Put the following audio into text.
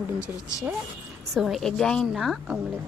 முடிஞ்சிருச்சு. So again நான் உங்களுக்கு.